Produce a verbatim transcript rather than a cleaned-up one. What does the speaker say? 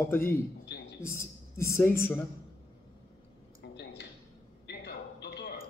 Falta de, de, de senso, né? Entendi. Então, doutor,